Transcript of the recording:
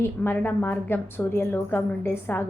మరణ మార్గం సూర్యలోకం నుండే సాగు.